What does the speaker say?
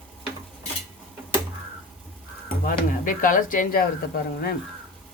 பாருங்கள், அப்படியே colour change ஆகிறத பாருங்களேன்.